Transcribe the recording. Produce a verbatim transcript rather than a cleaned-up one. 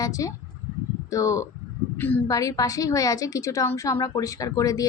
আছে। তো বাড়ির পাশেই হয়ে আছে, কিছুটা অংশ আমরা পরিষ্কার করে দিয়ে।